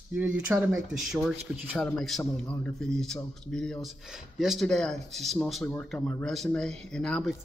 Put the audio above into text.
You try to make the shorts, but you try to make some of the longer videos. Yesterday, I just mostly worked on my resume, and now